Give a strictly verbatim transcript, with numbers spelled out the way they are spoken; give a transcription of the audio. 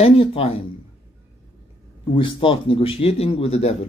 Anytime we start negotiating with the devil.